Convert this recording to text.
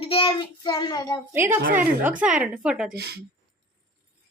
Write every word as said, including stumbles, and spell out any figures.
లేదు, ఒకసారి ఉండు, ఒకసారి ఉండు, ఫోటో తీసుకున్నా.